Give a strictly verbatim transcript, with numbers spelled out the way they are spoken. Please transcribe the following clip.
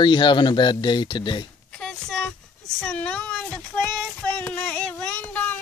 Are you having a bad day today? Cause uh, so no one to play with and uh, it rained on.